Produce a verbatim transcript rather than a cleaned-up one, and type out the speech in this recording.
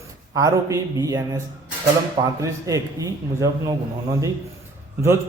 આરોપી બીએનએસ કલમ પાંત્રીસ એક ઈ મુજબનો ગુનો નોંધી જોધપુર.